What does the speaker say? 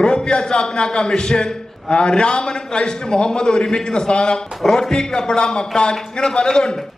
റൂപ്പിയ ചാപ്നാക്ക mission, രാമനും Christ Muhammad ഒരുമിക്കുന്ന സ്ഥാനം, റോട്ടി കപ്പട മക്കാൻ, ഇങ്ങനെ പലതുണ്ട്.